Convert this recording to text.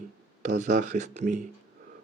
та захист мій.